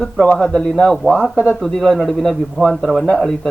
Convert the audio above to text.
ಪ್ರವಾಹದಲ್ಲಿನ ವಾಹಕದ ತುದಿಗಳ ನಡುವಿನ ವಿಭವಾಂತರವನ್ನು ಅಳೆಯುತ್ತದೆ.